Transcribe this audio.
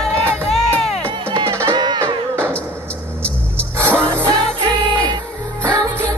One, two, three.